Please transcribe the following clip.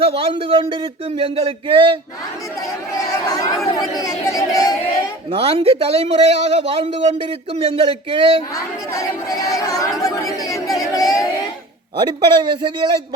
வாழ்ந்து கொண்டிருக்கும் எங்களுக்கு, 4 தலைமுறையாக வாழ்ந்து கொண்டிருக்கும் எங்களுக்கு அடிப்படை வசதிகளை.